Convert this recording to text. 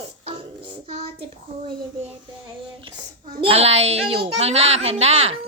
อ๋อเจ็บคอเลย อะไรอยู่ข้างหน้าแพนด้า